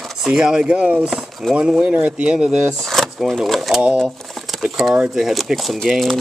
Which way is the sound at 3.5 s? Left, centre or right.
Centre.